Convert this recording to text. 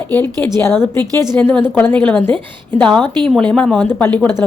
LKG அதாவது ப்ரிகேஜிலேருந்து வந்து குழந்தைகளை வந்து இந்த ஆர்டிஇ மூலயமா நம்ம வந்து பள்ளிக்கூடத்தில்.